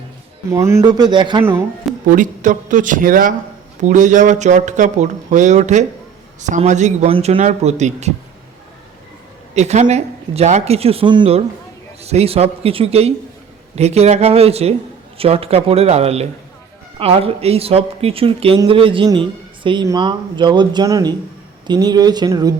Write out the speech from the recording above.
মণ্ডপে দেখানো পরিত্যক্ত ছেঁড়া পুড়ে যাওয়া চট কাপড় হয়ে ওঠে সামাজিক বঞ্চনার প্রতীক। এখানে যা কিছু সুন্দর সেই সব কিছুকেই ঢেকে রাখা হয়েছে চট কাপড়ের আড়ালে। আর এই সব কিছুর কেন্দ্রে যিনি, সেই মা জগজ্জননী, তিনি রয়েছেন।